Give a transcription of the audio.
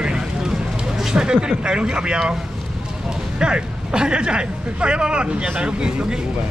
再叫你带拢去后壁哦。来，来来来，来来来，带拢去，拢去。